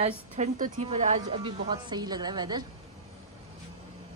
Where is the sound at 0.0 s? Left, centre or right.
Right.